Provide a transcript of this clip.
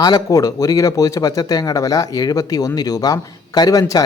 Alakode 1 kilo പൊതിച്ച പച്ചത്തേങ്ങയുടെ വില 71 രൂപ. കരുവഞ്ചാൽ.